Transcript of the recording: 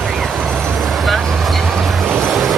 Bus is turning.